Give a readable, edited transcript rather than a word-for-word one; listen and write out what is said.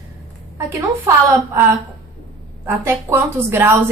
Aqui não fala até quantos graus.